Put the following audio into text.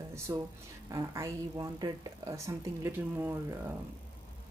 So I wanted something little more.